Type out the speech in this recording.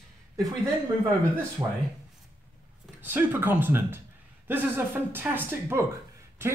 If we then move over this way, Supercontinent. This is a fantastic book.